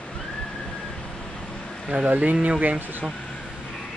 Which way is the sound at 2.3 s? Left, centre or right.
Right.